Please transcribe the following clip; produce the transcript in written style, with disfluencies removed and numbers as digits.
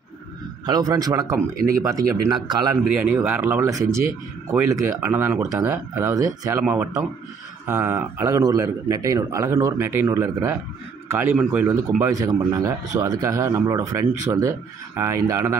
Hello friends, வணக்கம். இன்றைக்கி பார்த்தீங்க அப்படின்னா காளான் பிரியாணி வேறு லெவலில் செஞ்சு கோயிலுக்கு அன்னதானம் கொடுத்தாங்க. அதாவது சேலம் மாவட்டம் அழகனூரில் இருக்க நெட்டையனூர், அழகனூர் நெட்டையனூரில் இருக்கிற காளியம்மன் கோயில் வந்து கும்பாபிஷேகம் பண்ணாங்க. ஸோ அதுக்காக நம்மளோட ஃப்ரெண்ட்ஸ் வந்து இந்த அன்னதானம்.